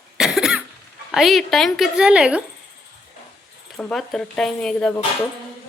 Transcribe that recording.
आई, time किती झालाय ग? थांबा तर, टाईम एकदा बघतो.